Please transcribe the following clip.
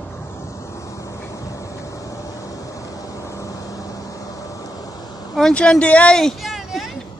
Unsa di ay?